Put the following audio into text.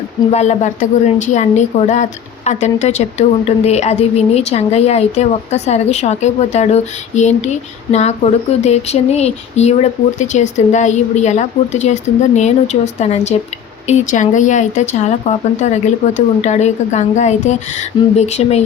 వాళ్ళ భర్త గురించి అన్నీ కూడా అతనితో చెప్తూ ఉంటుంది. అది విని చెంగయ్య అయితే ఒక్కసారిగా షాక్ అయిపోతాడు. ఏంటి, నా కొడుకు దీక్షని ఈవిడ పూర్తి చేస్తుందా? ఈవిడ ఎలా పూర్తి చేస్తుందో నేను చూస్తానని చెప్పి ఈ చెంగయ్య అయితే చాలా కోపంతో రగిలిపోతూ ఉంటాడు. ఇక గంగ అయితే భిక్షం.